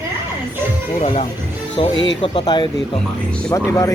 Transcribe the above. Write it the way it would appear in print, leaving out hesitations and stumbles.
Mura lang. So, iikot pa tayo dito. Iba't iba rin.